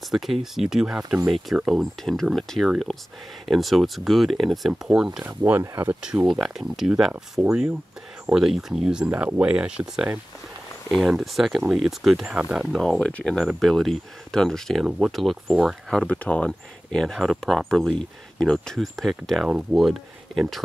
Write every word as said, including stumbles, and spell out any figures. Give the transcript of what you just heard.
The case, you do have to make your own tinder materials. And so it's good and it's important to, one, have a tool that can do that for you, or that you can use in that way, I should say. And secondly, it's good to have that knowledge and that ability to understand what to look for, how to baton, and how to properly, you know, toothpick down wood and turn.